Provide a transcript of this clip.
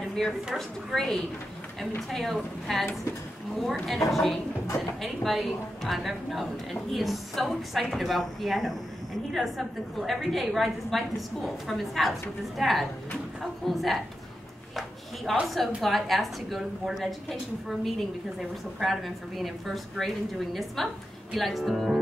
A mere first grade, and Mateo has more energy than anybody I've ever known, and he is so excited about piano, and he does something cool every day. He rides his bike to school from his house with his dad. How cool is that? He also got asked to go to the Board of Education for a meeting because they were so proud of him for being in first grade and doing NYSSMA. He likes the movie.